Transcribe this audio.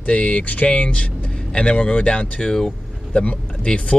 The exchange, and then we're going to go down to the floor.